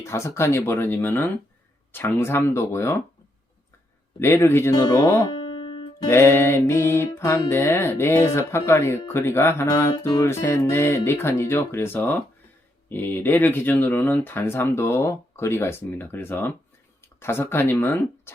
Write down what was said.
다섯 칸이 벌어지면은 장삼도고요. 레를 기준으로 레, 미, 파인데 레에서 파까지 거리가 하나, 둘, 셋, 넷, 네 칸이죠. 그래서 이 레를 기준으로는 단삼도 거리가 있습니다. 그래서 다섯 칸이면